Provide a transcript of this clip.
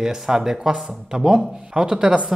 essa adequação, tá bom? A outra alteração